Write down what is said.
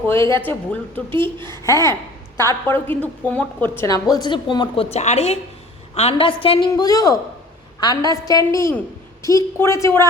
হয়ে গেছে ভুল ত্রুটি, হ্যাঁ, তারপরেও কিন্তু প্রমোট করছে না, বলছে যে প্রমোট করছে। আরে আন্ডারস্ট্যান্ডিং বোঝো, আন্ডারস্ট্যান্ডিং ঠিক করেছে ওরা।